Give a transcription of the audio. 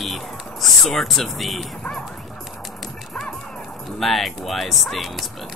Sort of the lag-wise things, but